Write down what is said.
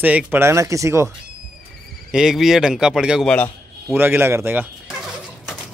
से एक पड़ा है ना किसी को, एक भी ये ढंग का पड़ गया गुब्बारा, पूरा गीला कर देगा।